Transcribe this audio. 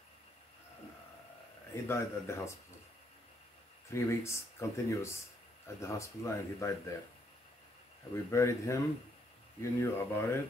He died at the hospital. 3 weeks continuous at the hospital, and he died there. We buried him. You knew about it.